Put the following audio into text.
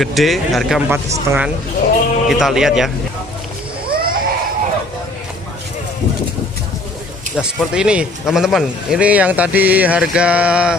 Gede, harga 4,5. Kita lihat ya. Ya seperti ini teman-teman. Ini yang tadi harga.